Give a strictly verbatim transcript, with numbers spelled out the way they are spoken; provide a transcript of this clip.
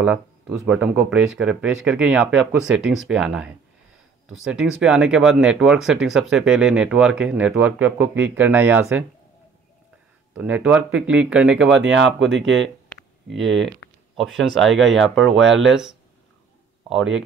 वाला, तो उस बटन को प्रेस करें। प्रेस करके यहाँ पे आपको सेटिंग्स पे आना है। तो सेटिंग्स पे आने के बाद नेटवर्क सेटिंग, सबसे पहले नेटवर्क है, नेटवर्क पे आपको क्लिक करना है यहाँ से। तो नेटवर्क पे क्लिक करने के बाद यहाँ आपको देखिए ये ऑप्शंस आएगा, यहाँ पर वायरलेस और एक।